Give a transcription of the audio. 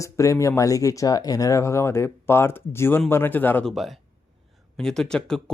प्रेम या मालिकेच्या येणाऱ्या भागामध्ये पार्थ जीवन मरणाच्या दारात उभा आहे, म्हणजे तो चक्क.